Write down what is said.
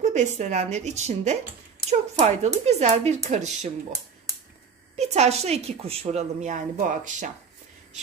Beslenenler için de çok faydalı güzel bir karışım bu. Bir taşla iki kuş vuralım yani bu akşam.